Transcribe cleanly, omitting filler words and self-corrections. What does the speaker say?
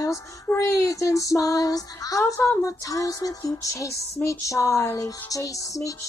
Wreathed in smiles, out on the tiles with you, chase me, Charlie, chase me.